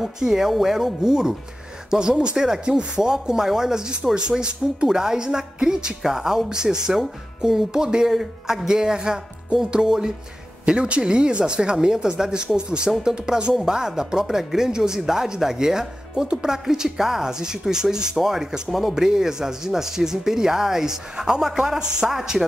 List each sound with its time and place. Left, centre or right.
0.0 s speech: centre
10.6 s speech: right; by 22.4 s centre